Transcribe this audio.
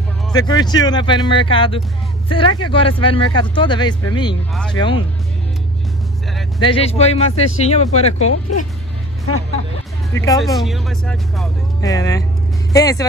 Você curtiu, né, pra ir no mercado? Será que agora você vai no mercado toda vez pra mim? Se tiver um? Daí a gente põe uma cestinha pra pôr a compra. Fica bom. Cestinha não vai ser radical daí. É, né? Ei, você vai